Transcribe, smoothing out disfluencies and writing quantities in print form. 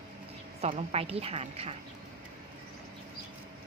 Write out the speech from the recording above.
สอดลงไปที่ฐานค่ะ